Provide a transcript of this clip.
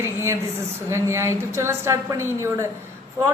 இருக்கீங்க? This is Sukanya. YouTube channel start பண்ணி என்னோட.